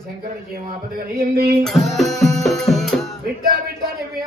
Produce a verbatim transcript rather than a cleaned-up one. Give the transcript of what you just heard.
శంకరునికి ఏం ఆపద కలిగింది? బిడ్డ బిడ్డ.